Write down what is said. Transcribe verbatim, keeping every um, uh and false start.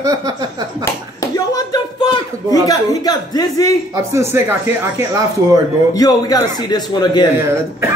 Yo, what the fuck? Bro, he got so, he got dizzy. I'm still sick. I can't I can't laugh too hard, bro. Yo, we gotta see this one again. Yeah.